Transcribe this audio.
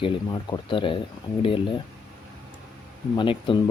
ಕೇಳಿ ಮಾಡಿಕೊಡ್ತಾರೆ ಅಂಗಡಿಯಲ್ಲೇ. ಮನೆಗೆ ತಂದು.